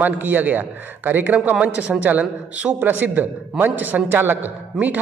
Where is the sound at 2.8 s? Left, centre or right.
Right.